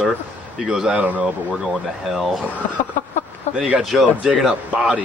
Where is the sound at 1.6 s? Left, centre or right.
Centre.